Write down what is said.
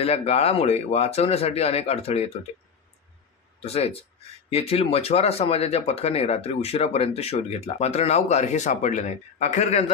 गाळामुळे वाचवण्यासाठी अनेक अडथळे येत होते. तसेच येथील मछुआरा समाजाच्या पथकाने रात्री उशिरापर्यंत शोध घेतला, मात्र नावकार हे सापडले नाहीत. अखेर त्यांचा